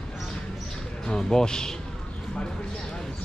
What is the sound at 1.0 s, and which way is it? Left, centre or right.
Speech, centre.